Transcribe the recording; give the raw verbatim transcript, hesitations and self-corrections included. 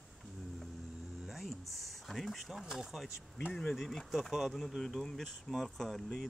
Lines. Neymiş lan bu? Oha, hiç bilmediğim, ilk defa adını duyduğum bir marka.